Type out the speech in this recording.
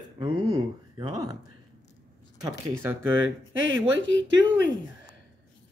Ooh, yum. Cupcakes are good. Hey, what are you doing?